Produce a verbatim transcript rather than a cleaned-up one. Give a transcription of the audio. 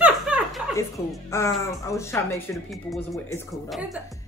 It's cool. Um, I was trying to make sure the people was aware. It's cool though.